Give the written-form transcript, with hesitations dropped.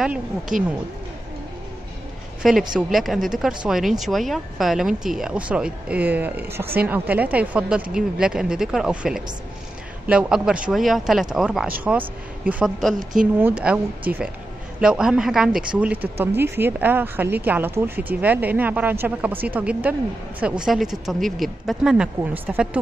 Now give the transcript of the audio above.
وكينوود. فيليبس وبلاك اند ديكر صغيرين شوية، فلو انت اسره شخصين أو ثلاثة يفضل تجيبي بلاك اند ديكر أو فيليبس. لو أكبر شوية 3 أو 4 أشخاص يفضل كينوود أو تيفال. لو اهم حاجة عندك سهولة التنظيف يبقى خليكي على طول في تيفال، لأنها عبارة عن شبكة بسيطة جدا وسهلة التنظيف جدا. بتمنى تكونوا استفدتوا.